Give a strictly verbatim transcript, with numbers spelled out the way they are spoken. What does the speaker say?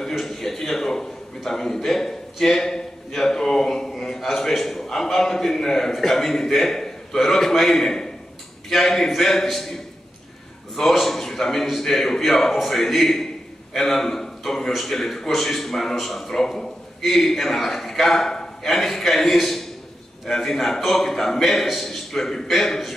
Δύο στοιχεία, και για το βιταμίνη D και για το ασβέστιο. Αν πάρουμε την βιταμίνη D, το ερώτημα είναι ποια είναι η βέλτιστη δόση της βιταμίνης D η οποία ωφελεί έναν, το μυοσκελετικό σύστημα ενός ανθρώπου, ή εναλλακτικά, εάν έχει κανείς δυνατότητα μέτρησης του επίπεδου της